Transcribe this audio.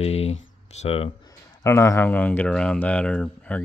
So I don't know how I'm going to get around that or